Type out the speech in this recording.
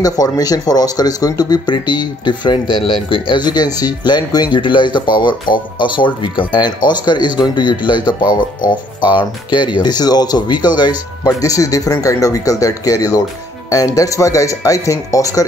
The formation for Oscar is going to be pretty different than Lanquin. As you can see, Lanquin utilized the power of assault vehicle and Oscar is going to utilize the power of arm carrier. This is also vehicle guys, but this is different kind of vehicle that carry load. And that's why guys, I think Oscar